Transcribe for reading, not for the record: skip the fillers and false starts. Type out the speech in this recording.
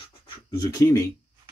Zucchini.